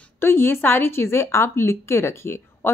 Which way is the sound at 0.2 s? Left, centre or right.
Left.